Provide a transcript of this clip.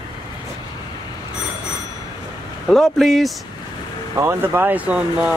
Hello, please. I want to buy some.